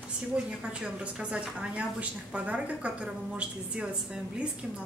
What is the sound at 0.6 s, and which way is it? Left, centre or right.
A woman's voice, centre.